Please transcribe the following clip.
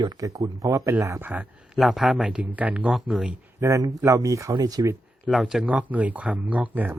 โยชน์แก่คุณ เพราะว่าเป็นลาภะลาภะหมายถึงการงอกเงย ดังนั้นเรามีเขาในชีวิตเราจะงอกเงยความงอกงาม